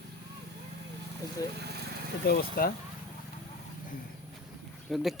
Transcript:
এই যে এটা অবস্থা। দেখতে।